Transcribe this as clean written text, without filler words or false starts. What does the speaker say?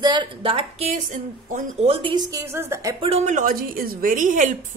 There, that case, on all these cases, the epidemiology is very helpful.